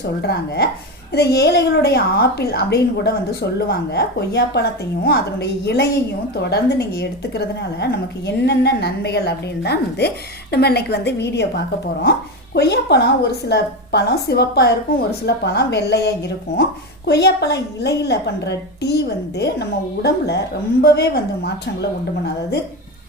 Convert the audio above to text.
சொல்கிறாங்க. இதை ஏழைகளுடைய ஆப்பிள் அப்படின்னு கூட வந்து சொல்லுவாங்க. கொய்யாப்பழத்தையும் அதனுடைய இலையையும் தொடர்ந்து நீங்கள் எடுத்துக்கிறதுனால நமக்கு என்னென்ன நன்மைகள் அப்படின்னு தான் வந்து நம்ம இன்னைக்கு வந்து வீடியோ பார்க்க போகிறோம். கொய்யாப்பழம் ஒரு சில பழம் சிவப்பாக இருக்கும், ஒரு சில பழம் வெள்ளையாக இருக்கும். கொய்யாப்பழம் இலையில் பண்ணுற டீ வந்து நம்ம உடம்புல ரொம்பவே வந்து மாற்றங்களை உண்டு பண்ணும். அதாவது